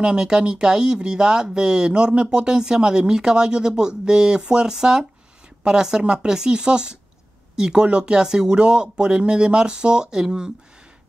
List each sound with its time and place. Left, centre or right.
0.0 s speech: right